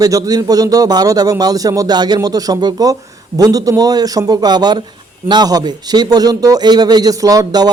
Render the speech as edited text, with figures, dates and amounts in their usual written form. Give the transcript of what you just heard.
যতদিন পর্যন্ত ভারত এবং বাংলাদেশের মধ্যে আগের মতো সম্পর্ক, বন্ধুত্বময় সম্পর্ক আবার না হবে, সেই পর্যন্ত এইভাবে এই যে স্লট দেওয়া।